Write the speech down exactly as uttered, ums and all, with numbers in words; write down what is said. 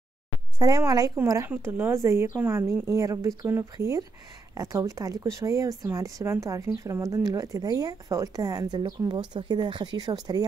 السلام عليكم ورحمة الله، ازيكم عاملين إيه؟ يا رب تكونوا بخير. طولت عليكم شوية بس معلش بقى، انتوا عارفين في رمضان الوقت ضيق، فقلت انزل لكم بوصفه كده خفيفة وسريعة.